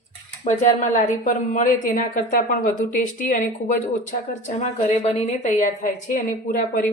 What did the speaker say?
બજારમાં લારી પર મળે તેના કરતાં પણ વધુ ટેસ્ટી અને ખૂબ જ ઓછા ખર્ચામાં ઘરે બનીને તૈયાર થાય છે અને પૂરા પરિવાર.